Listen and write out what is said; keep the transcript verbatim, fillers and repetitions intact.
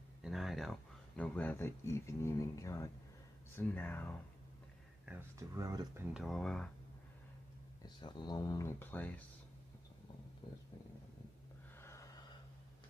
And I don't know where they even even gone. So now, as the world of Pandora is a lonely place. It's a lonely place.